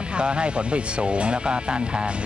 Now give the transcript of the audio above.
ก็ให้ผลผลิตสูงแล้วก็ต้านทาน